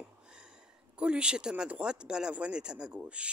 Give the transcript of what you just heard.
Coluche est à ma droite, Balavoine est à ma gauche.